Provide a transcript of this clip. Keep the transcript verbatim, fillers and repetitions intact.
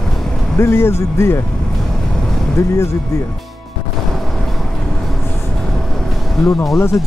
दिल ये ज़िद्दी है, दिल ये ज़िद्दी है। लोनावला से।